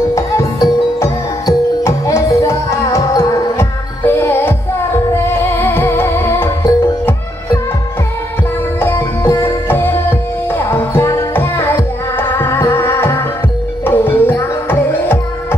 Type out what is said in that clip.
Esuk awan nganti sore, eman yen nganti liya kang nyayang. Liyang-liyang.